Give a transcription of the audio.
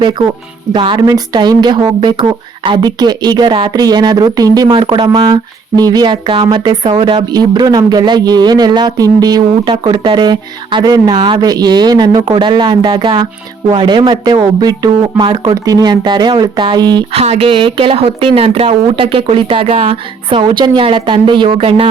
ಬೇಕು, ಗಾರ್ಮೆಂಟ್ಸ್ ಟೈಮ್ಗೆ ಹೋಗ್ಬೇಕು. ಅದಕ್ಕೆ ಈಗ ರಾತ್ರಿ ಏನಾದರೂ ತಿಂಡಿ ಮಾಡ್ಕೊಡಮ್ಮ. ನಿವಿ ಅಕ್ಕ ಮತ್ತೆ ಸೌರಭ್ ಇಬ್ರು ನಮ್ಗೆಲ್ಲ ಏನೆಲ್ಲ ತಿಂಡಿ ಊಟ ಕೊಡ್ತಾರೆ, ಆದ್ರೆ ನಾವೇ ಏನನ್ನು ಕೊಡಲ್ಲ ಅಂದಾಗ ವಡೆ ಮತ್ತೆ ಒಬ್ಬಿಟ್ಟು ಮಾಡ್ಕೊಡ್ತೀನಿ ಅಂತಾರೆ ಅವಳ ತಾಯಿ. ಹಾಗೆ ಕೆಲ ಹೊತ್ತಿನ ನಂತರ ಊಟಕ್ಕೆ ಕುಳಿತಾಗ ಸೌಜನ್ಯಾಳ ತಂದೆ ಯೋಗಣ್ಣ.